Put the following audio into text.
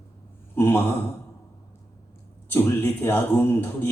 মা চুল্লিতে আগুন ধরিয়ে।